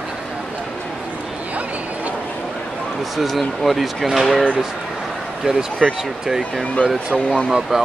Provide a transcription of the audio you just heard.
This isn't what he's gonna wear to get his picture taken, but it's a warm-up